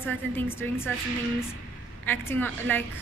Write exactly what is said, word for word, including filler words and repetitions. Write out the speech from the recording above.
Certain things, doing certain things, acting like.